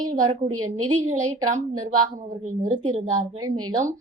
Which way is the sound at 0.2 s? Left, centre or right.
Centre.